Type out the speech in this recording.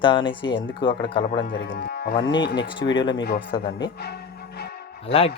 అనేసి ఎందుకు అక్కడ కలపడం జరిగింది, అవన్నీ నెక్స్ట్ వీడియోలో మీకు వస్తుందండి. అలాగే.